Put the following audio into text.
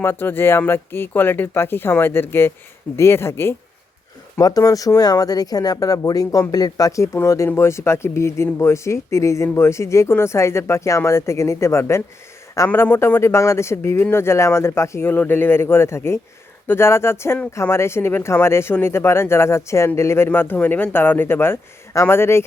মাত্র যে আমরা কি কোয়ালিটির পাখি খামারিদেরকে দিয়ে থাকি। বর্তমান সময়ে আমাদের এখানে আপনারা বোর্ডিং কমপ্লিট পাখি, 15 দিন বয়সী পাখি, 20 দিন বয়সী, 30 দিন বয়সী, যে কোনো সাইজের পাখি আমাদের থেকে নিতে পারবেন। আমরা মোটামুটি বাংলাদেশের বিভিন্ন জেলায় আমাদের পাখিগুলো ডেলিভারি করে থাকি। তো যারা চাচ্ছেন খামারে এসে নেবেন, খামারে এসেও নিতে পারেন। যারা চাচ্ছেন ডেলিভারির মাধ্যমে নেবেন, তারাও নিতে পারেন। আমাদের এই।